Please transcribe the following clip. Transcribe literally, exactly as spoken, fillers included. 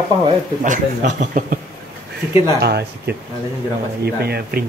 Apa ya tu katanya? Sikit lah. Ah, sikit. Ah, jerapah sikit lah. Dia punya print.